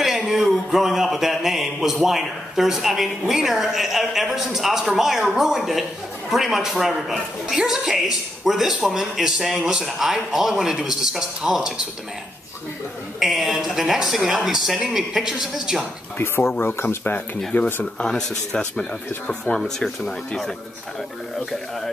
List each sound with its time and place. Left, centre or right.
0.0 s a woman's voice: centre
13.2 s a woman's voice: centre
16.2 s speech: left
17.9 s speech: centre
19.6 s speech: centre